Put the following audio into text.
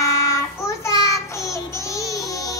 Aku sakiti.